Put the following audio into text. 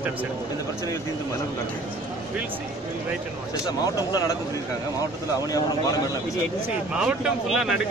Steps எடுப்போம். இந்த பிரச்சனைகள் தீர்ந்துருமா sir? We'll see, we'll wait and watch. சரி சார், மாவட்டம் ஃபுல்லாக நடக்கும்னு சொல்லியிருக்காங்க. மாவட்டத்தில் அவனியாபுரம், பாலமேடுலாம் எப்படி சார்? See, மாவட்டம் ஃபுல்லாக நடக்க.